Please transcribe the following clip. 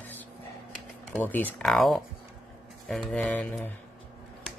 Pull these out, and then.